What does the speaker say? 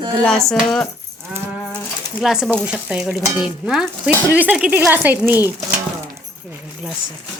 Glass glass बघू शकताय गडी भारी ना. पूर्वी सर किती ग्लास आहेत नी ग्लास.